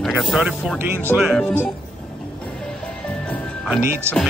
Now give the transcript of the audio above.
I got 34 games left. I need some.